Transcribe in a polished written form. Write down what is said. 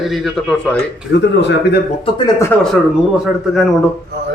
28 വർഷമായി. 28 വർഷം. അപ്പൊ ഇത് മൊത്തത്തിൽ എത്ര വർഷമുണ്ട്? 100 വർഷം എടുത്തേക്കാനുണ്ടോ?